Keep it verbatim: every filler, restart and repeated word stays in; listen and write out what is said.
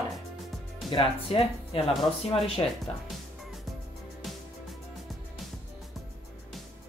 Grazie e alla prossima ricetta!